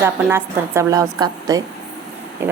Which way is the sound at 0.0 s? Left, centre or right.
Centre.